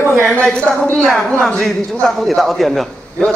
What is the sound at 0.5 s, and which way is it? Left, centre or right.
A man's voice, centre.